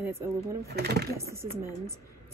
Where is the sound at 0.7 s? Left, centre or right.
Right.